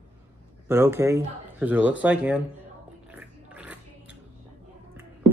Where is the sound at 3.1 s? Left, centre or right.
Centre.